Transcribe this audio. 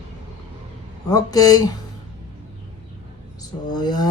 Okay. So, yan.